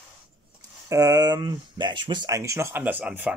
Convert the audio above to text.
Na, ich müsste eigentlich noch anders anfangen.